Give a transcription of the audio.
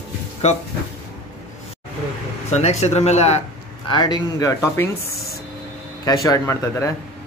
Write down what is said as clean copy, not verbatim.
Cup. So next ಇದ್ರ ಮೇಲೆ adding toppings, cash add ಮಾಡ್ತಾ ಇದ್ದಾರೆ.